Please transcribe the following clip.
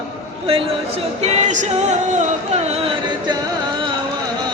হইল সুখে সবার যাওয়া।